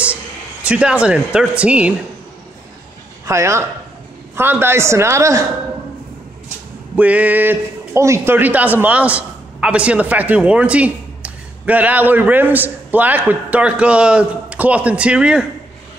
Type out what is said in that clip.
2013 Hyundai Sonata with only 30,000 miles, obviously on the factory warranty. Got alloy rims, black with dark cloth interior.